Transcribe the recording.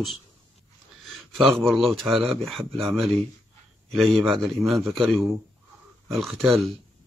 فأخبر الله تعالى بأحب الأعمال إليه بعد الإيمان، فكرهوا القتال.